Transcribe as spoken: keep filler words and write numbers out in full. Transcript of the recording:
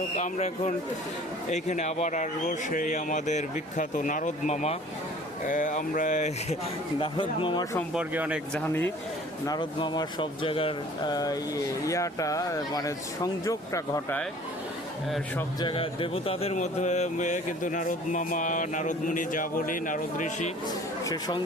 আমরা এখন এইখানে আবার আসবো সেই আমাদের বিখ্যাত নারদ মামা। আহ, আমরা নারদ মামা সম্পর্কে অনেক জানি। নারদ মামা সব জায়গার আহ, ইয়ে- ইয়াটা মানে সংযোগটা ঘটায় আহ, সব জায়গায় দেবতাদের মধ্যে কিন্তু নারদ মামা, নারদ মুনি যা বলি, নারদ ঋষি, সে।